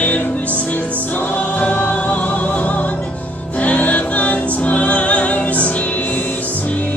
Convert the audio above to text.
Who sits on heaven's mercy seat.